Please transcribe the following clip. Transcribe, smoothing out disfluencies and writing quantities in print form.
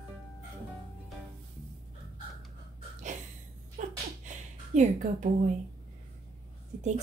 You're a good boy. Say thanks.